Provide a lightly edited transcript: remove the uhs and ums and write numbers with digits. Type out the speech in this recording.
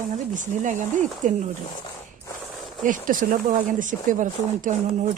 ಅಂದ್ರೆ ಬಿಸಿಲಿನಾಗ ಅಂದ್ರೆ ಇಕ್ತೇನೆ ನೋಡ್ರಿ. ಎಷ್ಟು ಸುಲಭವಾಗಿ ಅಂದ್ರೆ ಸಿಪ್ಪೆ ಬರ್ತದೆ ಅಂತೇಳಿ ನೋಡ್ರಿ.